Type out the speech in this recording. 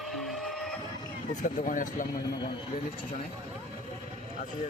ফুচকার দোকানে আসলাম মহিমাগঞ্জ রেল স্টেশনে। আজকে।